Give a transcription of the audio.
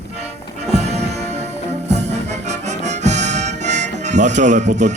Na czele potoczy.